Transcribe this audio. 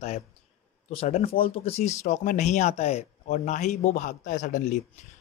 है। तो sudden fall तो किसी स्टॉक में नहीं आता है और ना ही वो भागता है सडनली।